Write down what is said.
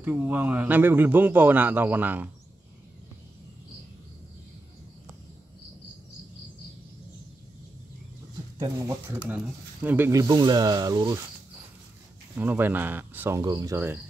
Uang. Nek mbek glebung apa nak ta wenang? Dan ngewet tenan. Nek mbek glebung lah lurus. Ngono penak, songgong sore.